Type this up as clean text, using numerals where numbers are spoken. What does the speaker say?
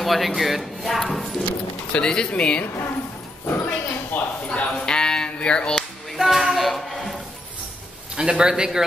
Wasn't good. So this is Min. And we are all going home now. And the birthday girl.